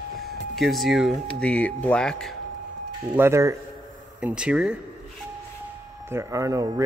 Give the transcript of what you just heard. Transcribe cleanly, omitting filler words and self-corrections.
Gives you the black leather interior. There are no